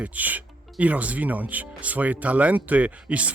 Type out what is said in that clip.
I rozwinąć swoje talenty i